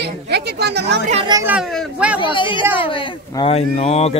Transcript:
Es que cuando el hombre arregla el huevo así, ya ve. Ay, no, qué